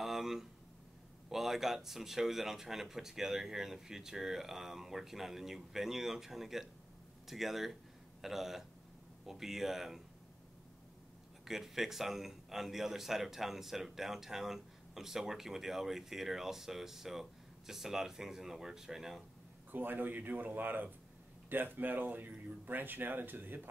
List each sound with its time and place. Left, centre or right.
0.0 s a sound: centre
1.3 s a man's voice: centre
11.4 s a man's voice: centre
19.7 s speech: right